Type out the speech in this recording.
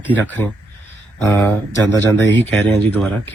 رکھ رہیا۔ جاندا جاندا ایہی کہہ رہیا جی دوبارہ۔